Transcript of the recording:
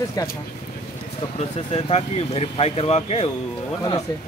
क्या था? इसका प्रोसेस ये था कि वेरीफाई करवा के वो ना। से।